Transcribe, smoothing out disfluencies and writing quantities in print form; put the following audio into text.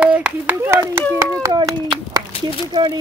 Keep recording, keep recording, keep recording.